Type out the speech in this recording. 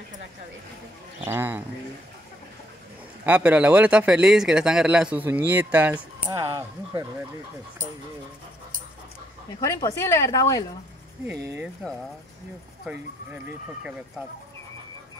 Ah. Ah, pero la abuela está feliz que le están arreglando sus uñitas. Ah, súper feliz estoy yo. Mejor imposible, ¿verdad, abuelo? Sí, no, yo estoy feliz porque me están.